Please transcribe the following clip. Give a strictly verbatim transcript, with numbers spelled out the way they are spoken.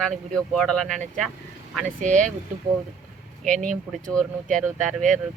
நாளைக்கு வீடியோ போடலாம்னு நினச்சா மனசே விட்டு போகுது. என்னையும் பிடிச்சி ஒரு நூற்றி அறுபத்தாறு பேர்.